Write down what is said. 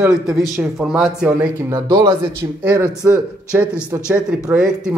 Želite više informacija o nekim nadolazećim ERC 404 projektima,